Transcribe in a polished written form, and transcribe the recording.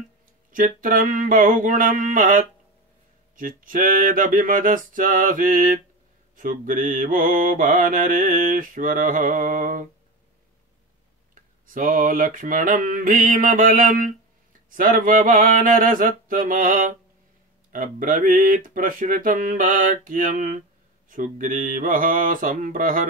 चित्रं बहुगुणं महत्। चिच्छेदभिमदश्चासीत् सुग्रीवो वानरेश्वरः। स लक्ष्मणं भीमबलं सर्ववानरसत्तमः अब्रवीत् प्रश्रितं वाक्यं सुग्रीवः सम्प्रहर्षितः।